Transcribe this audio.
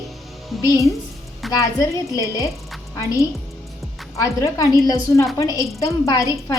Beans, गाजर घेतलेले आणि अद्रक आणि लसूण आपण एकदम बारीक.